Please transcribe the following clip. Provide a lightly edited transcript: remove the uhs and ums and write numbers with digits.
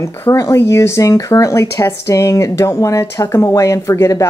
I'm currently using, currently testing, don't want to tuck them away and forget about.